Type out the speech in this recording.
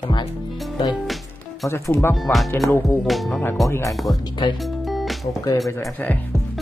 Cái máy đây nó sẽ full box và trên logo hộp nó phải có hình ảnh của DK. Ok, bây giờ em sẽ.